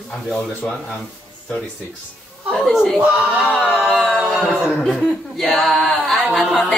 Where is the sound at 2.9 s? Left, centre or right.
Centre.